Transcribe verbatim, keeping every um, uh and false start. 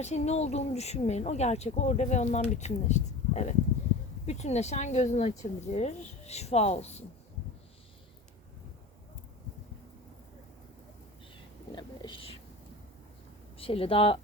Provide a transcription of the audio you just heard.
Gerçeğin ne olduğunu düşünmeyin. O gerçek orada ve ondan bütünleşti. Evet. Bütünleşen gözünü açabilir. Şifa olsun. Yine beş. Bir şeyle daha.